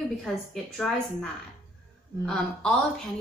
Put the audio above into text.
Because it dries matte. All of